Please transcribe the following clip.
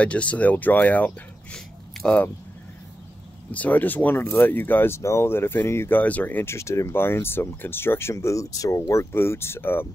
Just so they'll dry out. And so I just wanted to let you guys know that if any of you guys are interested in buying some construction boots or work boots,